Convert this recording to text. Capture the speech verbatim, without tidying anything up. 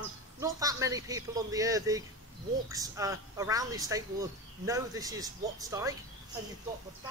Not that many people on the Erddig walks uh, around the estate will know this is Wat's Dyke, and you've got the